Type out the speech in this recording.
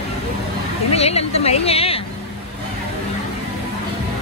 Chị mới nhảy lên tao Mỹ nha.